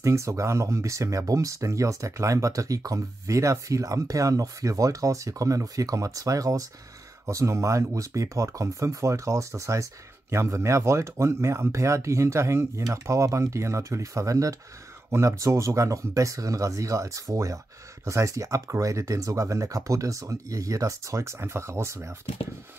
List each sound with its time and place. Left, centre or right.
0.0 s speech: right